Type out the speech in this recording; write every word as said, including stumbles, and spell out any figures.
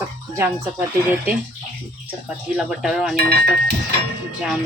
जाम चपाती देते. चपातीला बटर आणि मस्त जाम.